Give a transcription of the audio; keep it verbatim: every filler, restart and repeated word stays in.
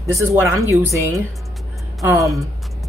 This is what I'm using. Um,